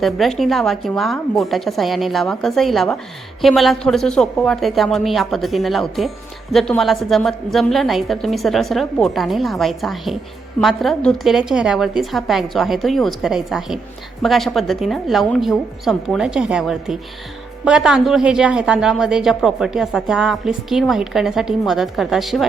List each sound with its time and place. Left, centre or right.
0.0 s a woman's voice: centre